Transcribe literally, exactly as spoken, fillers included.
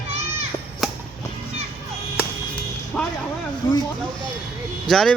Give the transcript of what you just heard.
জারি।